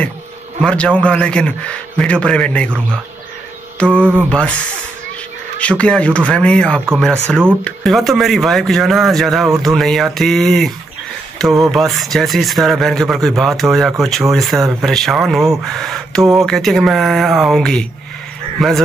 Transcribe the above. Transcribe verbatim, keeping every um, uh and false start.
मर जाऊंगा लेकिन वीडियो प्राइवेट नहीं करूंगा। तो बस शुक्रिया यूट्यूब फैमिली, आपको मेरा सलूट। वह तो मेरी वाइफ की जो है ना ज़्यादा उर्दू नहीं आती, तो वो बस जैसी इस तरह बहन के ऊपर कोई बात हो या कुछ हो, जिस तरह परेशान हो, तो वो कहती है कि मैं आऊँगी, मैं।